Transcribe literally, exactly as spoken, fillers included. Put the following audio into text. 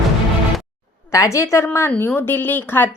તાજેતરમાં ન્યૂ દિલ્હી ખાતે.